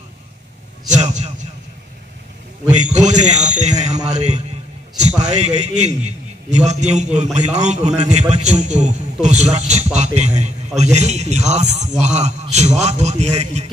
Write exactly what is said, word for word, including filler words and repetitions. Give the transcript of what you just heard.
जब वे खोजने आते हैं हमारे छिपाए गए इन युवतियों को, महिलाओं को, नन्हे बच्चों को, तो सुरक्षित पाते हैं। और यही इतिहास वहाँ शुरुआत होती है कि।